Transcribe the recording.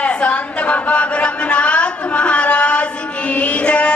संत बाबा ब्रह्मनाथ महाराज की जय।